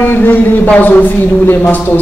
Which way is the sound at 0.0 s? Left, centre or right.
Left.